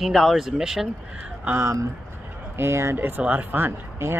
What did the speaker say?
$15 admission, and it's a lot of fun.